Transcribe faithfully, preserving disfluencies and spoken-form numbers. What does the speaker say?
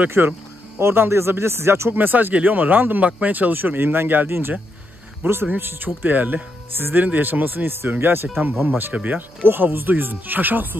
Bırakıyorum. Oradan da yazabilirsiniz. Ya çok mesaj geliyor ama random bakmaya çalışıyorum elimden geldiğince. Burası benim için çok değerli. Sizlerin de yaşamasını istiyorum. Gerçekten bambaşka bir yer. O havuzda yüzün. Şaşal su.